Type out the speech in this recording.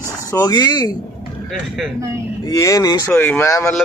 सोगी? नहीं, ये नहीं सोई मैं, मतलब।